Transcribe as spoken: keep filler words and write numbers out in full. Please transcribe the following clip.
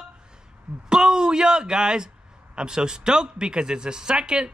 Booyah, guys. I'm so stoked because it's the second